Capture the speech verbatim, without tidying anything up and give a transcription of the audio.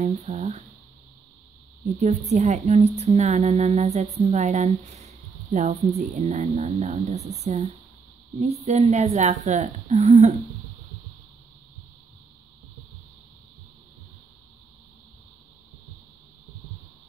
Einfach. Ihr dürft sie halt nur nicht zu nah aneinander setzen, weil dann laufen sie ineinander und das ist ja nicht Sinn der Sache.